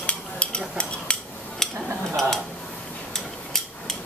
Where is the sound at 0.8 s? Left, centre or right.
Centre.